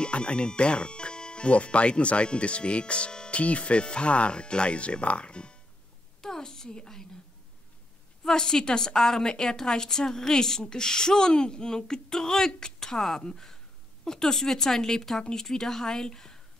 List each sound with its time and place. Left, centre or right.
0.0 s speech: left
6.2 s a woman's voice: centre
8.3 s a woman's voice: centre